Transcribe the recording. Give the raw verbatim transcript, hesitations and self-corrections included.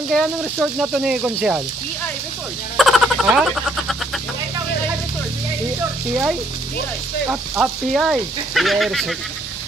Kaya ng resort na to ni Konsyal? P I Resort. Ha? P I Resort. P I? Ah, ah, P I. P I Resort.